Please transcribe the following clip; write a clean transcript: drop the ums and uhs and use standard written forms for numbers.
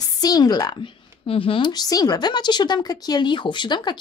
Single. Single. Wy macie siódemkę kielichów. Siódemka